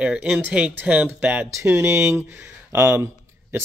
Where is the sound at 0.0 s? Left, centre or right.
Centre; by 1.5 s right.